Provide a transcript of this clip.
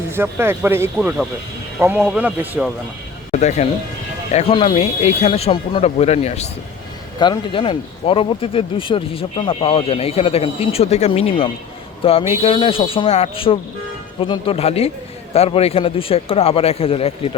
হিসাবটা একবারে একুরেট হবে, কমও হবে না বেশি হবে না। দেখেন এখন আমি এইখানে সম্পূর্ণটা বইরা নিয়ে আসছি, কারণ কি জানেন, পরবর্তীতে 200-র হিসাবটা না পাওয়া যায় না। এখানে দেখেন 300 থেকে মিনিমাম, তো আমি এই কারণে সবসময় 800 পর্যন্ত ঢালি, তারপরে এখানে 201 করে আবার 1000 1 লিটার।